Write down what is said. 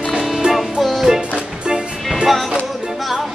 Mambo, mambo.